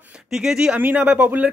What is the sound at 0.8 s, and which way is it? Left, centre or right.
Speech, right.